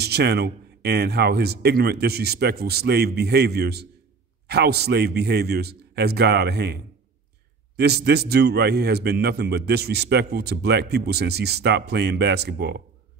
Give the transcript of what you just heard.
Channel and how his ignorant, disrespectful slave behaviors, house slave behaviors, has got out of hand. This dude right here has been nothing but disrespectful to black people since he stopped playing basketball.